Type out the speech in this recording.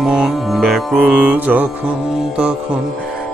মন ব্যাকুল যখন তখন।